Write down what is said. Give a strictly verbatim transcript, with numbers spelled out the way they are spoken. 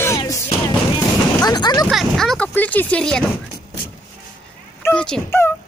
А, а ну-ка, а ну-ка, включи сирену. Включи.